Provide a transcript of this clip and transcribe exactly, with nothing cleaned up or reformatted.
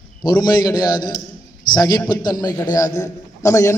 பொறுமை கிடையாது, சகிப்புத்தன்மை கிடையாது. நம்ம என்ன.